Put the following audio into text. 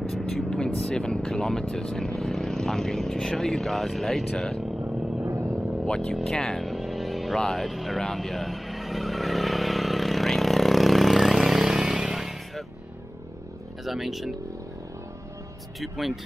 2.7 kilometers, and I'm going to show you guys later what you can ride around here. So, as I mentioned, it's 2.